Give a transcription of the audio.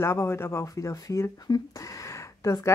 Laber heute aber auch wieder viel. Das